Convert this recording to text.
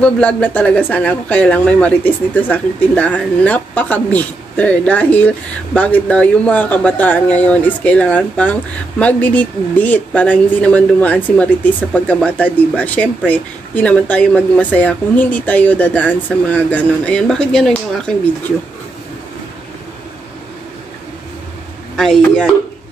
Vlog na talaga sana ako, kaya lang may marites dito sa aking tindahan. Napaka-bitter dahil bakit daw yung mga kabataan ngayon is kailangan pang magdidit-dit, parang hindi naman dumaan si Marites sa pagkabata, diba? Syempre, hindi naman tayo magmasaya kung hindi tayo dadaan sa mga ganon. Ayan, bakit ganon yung aking video? Ayan.